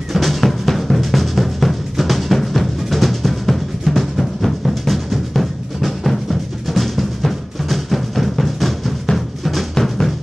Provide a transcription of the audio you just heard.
(no speech)